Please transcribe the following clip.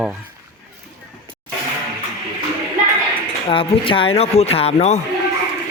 ผู้ชายเนาะครูถามเนาะ